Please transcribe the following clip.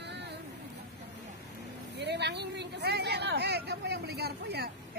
Direwangi ringkes Kamu yang beli garpu ya?